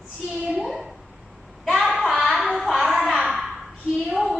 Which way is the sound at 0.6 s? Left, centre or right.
Centre.